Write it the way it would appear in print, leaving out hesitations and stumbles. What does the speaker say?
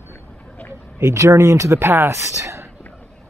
A journey into the past.